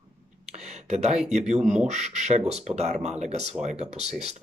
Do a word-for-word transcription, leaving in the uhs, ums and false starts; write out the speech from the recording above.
Tedaj je bil mož še gospodar malega svojega posestva.